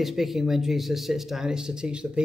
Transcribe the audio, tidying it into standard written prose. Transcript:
Speaking, when Jesus sits down, it's to teach the people.